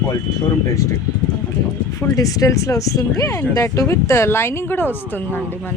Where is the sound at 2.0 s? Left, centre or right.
Left.